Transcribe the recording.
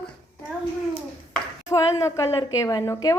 ફળનો colour કહેવાનો. કેવો?